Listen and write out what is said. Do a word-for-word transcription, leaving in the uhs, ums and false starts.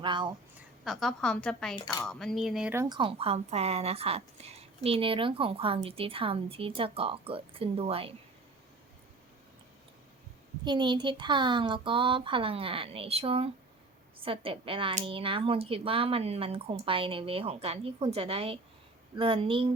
เรา แล้วก็พร้อมจะไปต่อ มันมีในเรื่องของความแฟร์นะคะ มีในเรื่องของความยุติธรรมที่จะก่อเกิดขึ้นด้วย ทีนี้ทิศทางแล้วก็พลังงานในช่วง step เวลานี้นะ มนคิดว่ามันมันคงไปใน way ของการที่คุณจะได้ learning.